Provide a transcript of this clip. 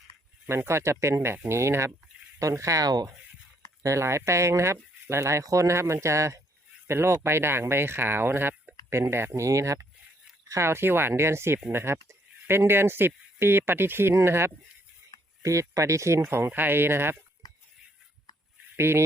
มันก็จะเป็นแบบนี้นะครับ ต้นข้าว หลายๆ แปลงนะครับ หลายๆคนนะครับ มันจะเป็นโรคใบด่างใบขาวนะครับ เป็นแบบนี้นะครับ ข้าวที่หว่านเดือน 10นะครับ เป็นเดือน 10 ปีปฏิทินนะครับ ปีปฏิทินของไทยนะครับ ปีนี้